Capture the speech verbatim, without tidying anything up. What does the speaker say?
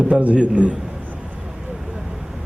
Bardzo jednej.